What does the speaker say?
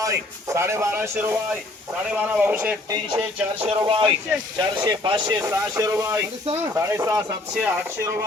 1250 रुपये, 12.5 बाबूशेठ, 300, 400 रुपये, 400, 500, 600 रुपये, 650, 700, 800 रुपये.